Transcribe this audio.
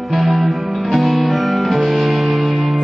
(no speech)